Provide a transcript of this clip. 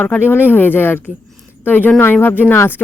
তরকারি হলেই হয়ে যায় আর কি। তো ওই জন্য আমি ভাবছি না আজকে।